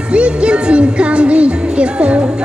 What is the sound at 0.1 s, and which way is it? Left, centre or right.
Music, right.